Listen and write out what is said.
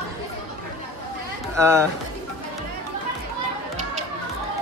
हाँ।